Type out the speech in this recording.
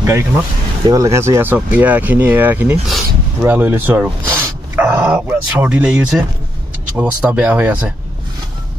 গাড়ীখনত। এইবাৰ লেখা আছে, এয়া চাওক, এয়াখিনি পূৰা লৈ লৈছোঁ আৰু। পূৰা চৰ্দি লাগি গৈছে, অৱস্থা বেয়া হৈ আছে।